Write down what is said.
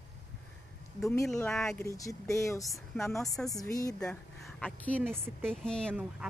Do milagre de Deus nas nossas vidas, aqui nesse terreno, a